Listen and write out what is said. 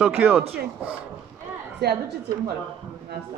So cute. Se aduceți un măr din asta.